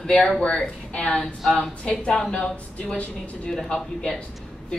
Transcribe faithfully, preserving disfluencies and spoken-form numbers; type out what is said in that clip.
Their work and um, take down notes, do what you need to do to help you get through.